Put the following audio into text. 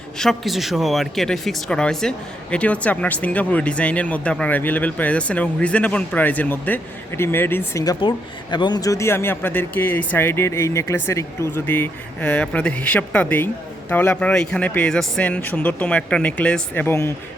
সব কিছু সহ আর কি এটাই ফিক্সড করা হয়েছে। এটি হচ্ছে আপনার সিঙ্গাপুর ডিজাইনের মধ্যে আপনারা অ্যাভেলেবেল পেয়ে যাচ্ছেন এবং রিজনেবল প্রাইসের মধ্যে। এটি মেড ইন সিঙ্গাপুর। এবং যদি আমি আপনাদেরকে এই সাইডের এই নেকলেসের একটু যদি আপনাদের হিসাবটা দেই, তাহলে আপনারা এখানে পেয়ে যাচ্ছেন সুন্দরতম একটা নেকলেস এবং